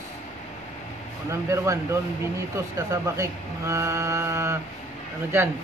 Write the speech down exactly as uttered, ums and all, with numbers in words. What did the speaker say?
O, number one, Don Benito's Cassava Cake. Mga ano dyan.